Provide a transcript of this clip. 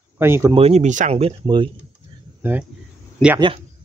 Coi nhìn còn mới như bình xăng biết mới. Đấy, đẹp nhá.